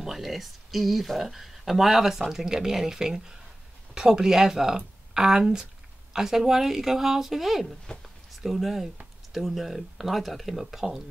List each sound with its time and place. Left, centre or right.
0.0 s speech: centre
7.9 s speech: left
8.4 s speech: centre